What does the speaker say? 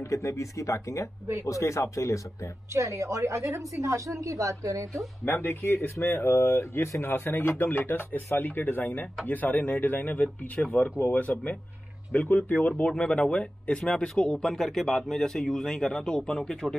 कितने पीस की पैकिंग है उसके हिसाब से ही ले सकते हैं। चलिए, और अगर हम सिंहासन की बात करें तो मैम देखिए इसमें ये सिंहासन है, ये एकदम लेटेस्ट इस साल के डिजाइन है, ये सारे नए डिजाइन है विद पीछे वर्क हुआ हुआ है सब में, बिल्कुल प्योर बोर्ड में बना हुआ है। इसमें आप इसको ओपन करके बाद में जैसे यूज नहीं करना तो ओपन होके छोटे।